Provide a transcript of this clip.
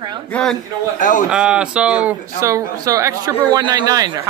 Good. So X Trooper 199.